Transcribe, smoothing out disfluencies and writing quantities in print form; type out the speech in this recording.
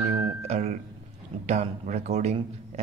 You are done recording.